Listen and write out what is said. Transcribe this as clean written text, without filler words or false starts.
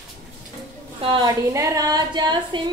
ಕಾಡಿನ ರಾಜ.